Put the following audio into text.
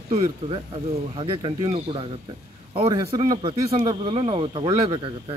ಇರ್ತದೆ, ಅದು ಹಾಗೆ ಕಂಟಿನ್ಯೂ ಕೂಡ ಆಗುತ್ತೆ. ಅವ್ರ ಹೆಸರನ್ನು ಪ್ರತಿ ಸಂದರ್ಭದಲ್ಲೂ ನಾವು ತಗೊಳ್ಳೇಬೇಕಾಗತ್ತೆ.